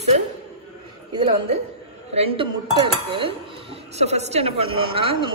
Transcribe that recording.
இதில் வந்து 2 முட்டை இருக்குது. ஸோ ஃபஸ்ட்டு என்ன பண்ணணும்னா, இந்த